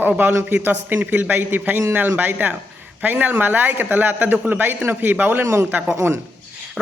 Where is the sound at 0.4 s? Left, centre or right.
Right.